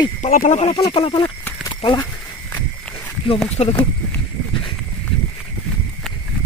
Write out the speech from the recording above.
পালা পালা পালা পালা পালা পালা পালা, কি অবস্থা দেখো।